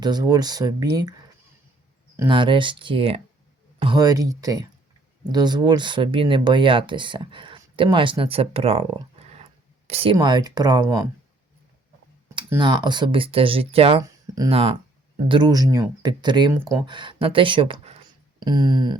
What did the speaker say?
Дозволь собі нарешті горіти. Дозволь собі не боятися. Ти маєш на це право. Всі мають право на особисте життя, на дружню підтримку, на те, щоб